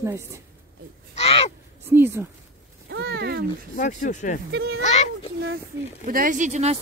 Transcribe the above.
Настя. Снизу. Максюша. Ты мне на руки насыпь. Подождите, у нас.